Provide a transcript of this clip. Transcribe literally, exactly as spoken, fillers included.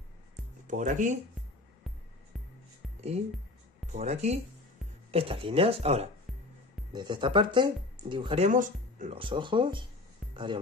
Por aquí y por aquí estas líneas. Ahora, desde esta parte dibujaríamos los ojos, haríamos